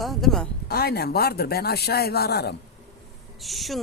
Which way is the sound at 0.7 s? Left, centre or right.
Left.